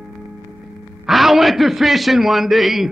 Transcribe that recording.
I went to fishing one day.